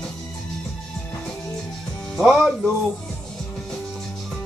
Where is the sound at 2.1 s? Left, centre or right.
Centre.